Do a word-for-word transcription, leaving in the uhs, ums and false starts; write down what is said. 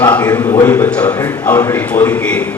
இருந்து ஓய்வு பெற்றவர்கள். அவர்கள் இப்போது இங்கே.